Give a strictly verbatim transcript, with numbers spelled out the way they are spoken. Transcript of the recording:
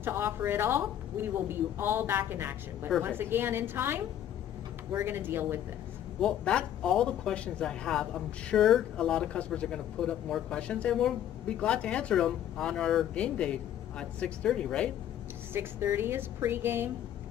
To offer it all, we will be all back in action. But Perfect. Once again, in time, we're gonna deal with this. Well, that's all the questions I have. I'm sure a lot of customers are gonna put up more questions, and we'll be glad to answer them on our game day at six thirty, right? six thirty is pregame.